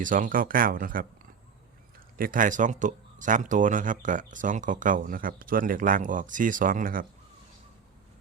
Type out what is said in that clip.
299นะครับ เลขท้าย2ตัว3ตัวนะครับก็299นะครับ ส่วนเลขล่างออก42นะครับ